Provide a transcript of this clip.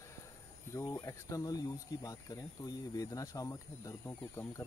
जो external use की बात करें तो ये वेदना शामक है, दर्दों को कम कर।